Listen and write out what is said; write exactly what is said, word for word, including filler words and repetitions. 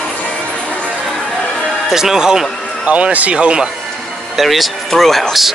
There's no Homer. I want to see Homer. There is Thrill House.